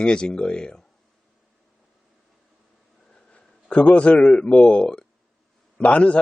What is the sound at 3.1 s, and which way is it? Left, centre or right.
A man's voice, centre.